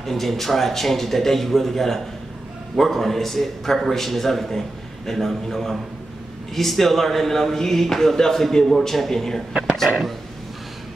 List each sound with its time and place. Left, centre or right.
0.0 s a man's voice: centre
9.5 s a sound: right
9.8 s a man's voice: centre